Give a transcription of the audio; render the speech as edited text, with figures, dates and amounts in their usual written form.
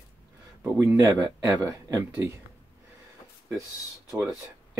But we never ever empty this toilet.